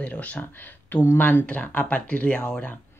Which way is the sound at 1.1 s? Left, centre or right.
Left.